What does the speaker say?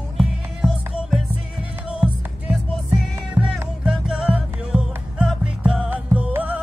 Unidos, convencidos que es posible un gran cambio, aplicando.